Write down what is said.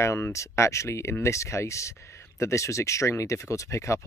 Found actually in this case that this was extremely difficult to pick up.